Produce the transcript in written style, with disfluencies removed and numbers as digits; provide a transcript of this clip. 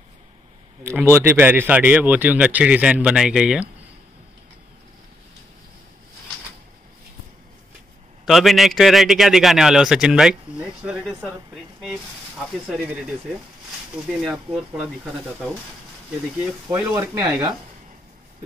बहुत ही प्यारी साड़ी है, बहुत ही अच्छी डिजाइन बनाई गई है। तो अभी नेक्स्ट वेराइटी क्या दिखाने वाले हो सचिन भाई? Next variety sir print में काफ़ी सारी वेराइटीज है, तो भी मैं आपको और थोड़ा दिखाना चाहता हूँ। ये देखिए फॉइल वर्क में आएगा।